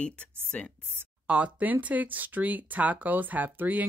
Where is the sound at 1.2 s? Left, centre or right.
Right.